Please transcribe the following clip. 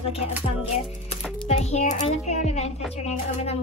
Duplicate of Beomgyu. But here are the pre-order benefits. We're gonna go over them.